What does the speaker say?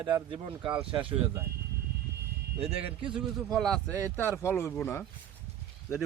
এটার জীবনকাল শেষ হয়ে যায়। এই দেখেন কিছু কিছু ফল আছে, এটা আর ফল হইব না। যেটি।